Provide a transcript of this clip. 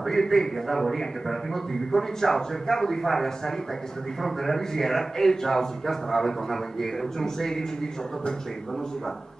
Io ai tempi andavo lì anche per altri motivi, con il Ciao cercavo di fare la salita che sta di fronte alla Risiera e il Ciao si castrava e tornava indietro, c'è un 16-18%, non si va.